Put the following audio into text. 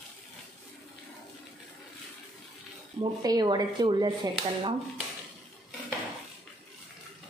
முட்டையை உடச்சி உள்ளே சேர்த்தரலாம்.